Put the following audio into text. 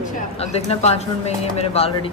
अब देखना 5 मिनट में ये मेरे बाल रेडी।